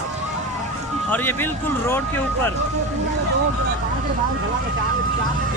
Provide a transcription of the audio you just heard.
और ये बिल्कुल रोड के ऊपर।